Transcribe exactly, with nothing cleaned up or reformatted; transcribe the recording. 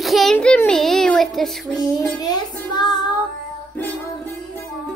Came to me with the sweetest smile.